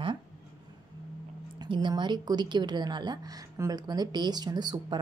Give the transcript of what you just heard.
இந்த மாதிரி கொதிக்க விடுறதுனால நம்மளுக்கு வந்து டேஸ்ட் வந்து சூப்பராக.